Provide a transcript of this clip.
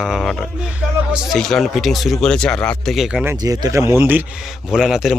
আর সেই কারণে ফিটিং শুরু করেছে। আর রাত থেকে এখানে যেহেতু এটা মন্দির, ভোলানাথের।